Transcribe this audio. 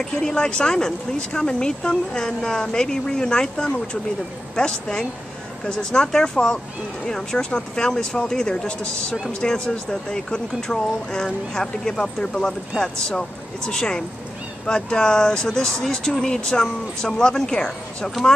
A kitty like Simon, please come and meet them and maybe reunite them, which would be the best thing, because it's not their fault. You know, I'm sure it's not the family's fault either, just the circumstances that they couldn't control and have to give up their beloved pets. So it's a shame. But so these two need some love and care. So come on.